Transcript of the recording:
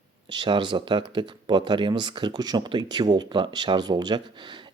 Şarja taktık. Bataryamız 43.2 voltla şarj olacak.